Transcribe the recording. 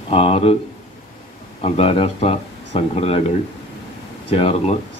ആറ് അന്താരാഷ്ട്ര സംഘടനകൾ ചേർന്ന്.